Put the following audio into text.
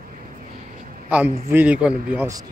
I'm really going to be asked.